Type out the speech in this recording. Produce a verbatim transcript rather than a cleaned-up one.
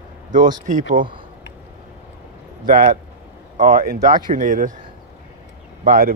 Those people that are indoctrinated by the